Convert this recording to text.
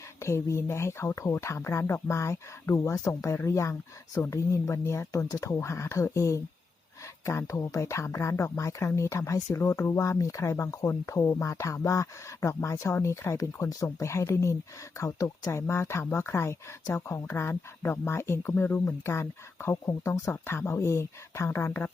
เทวีแนะให้เขาโทรถามร้านดอกไม้ ดูว่าส่งไปหรือยัง ส่วนรินินวันนี้ตนจะโทรหาเธอเอง การโทรไปถามร้านดอกไม้ครั้งนี้ทำให้ศิโรตรู้ว่ามีใครบางคนโทรมาถามว่าดอกไม้ช่อนี้ใครเป็นคนส่งไปให้รินิน เขาตกใจมากถามว่าใคร เจ้าของร้านดอกไม้เองก็ไม่รู้เหมือนกัน เขาคงต้องสอบถามเอาเอง ทางร้านรับ